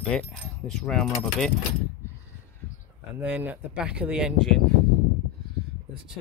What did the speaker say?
Bit, this round rubber bit, and then at the back of the engine there's